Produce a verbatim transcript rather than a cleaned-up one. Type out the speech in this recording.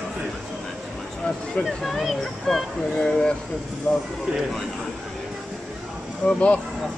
That's six money. Fuck, yeah, that's love. Oh, Mark.